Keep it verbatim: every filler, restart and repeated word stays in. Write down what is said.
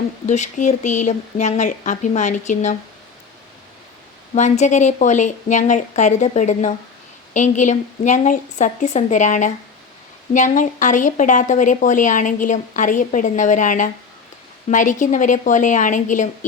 ദുഷ്കീർത്തിയിലും ഞങ്ങൾ അഭിമാനിക്കുന്നു. വഞ്ചകരെപ്പോലെ ഞങ്ങൾ കരുതപ്പെടുന്നു, എങ്കിലും ഞങ്ങൾ സത്യസന്ധരാണ്. ഞങ്ങൾ അറിയപ്പെടാത്തവരെപ്പോലെയാണെങ്കിലും അറിയപ്പെടുന്നവരാണ്. മരിക്കുന്നവരെപ്പോലെയാണെങ്കിലും.